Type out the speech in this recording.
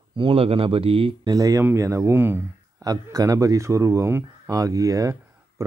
மூலகணபதி நிலையம் எனவும் அக்கணபதி சொரூபம் ஆகிய.